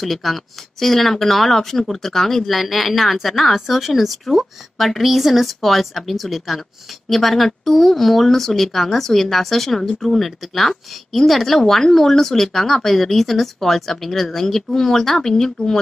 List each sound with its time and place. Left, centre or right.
0.0 s speech: centre
2.5 s a woman's voice: centre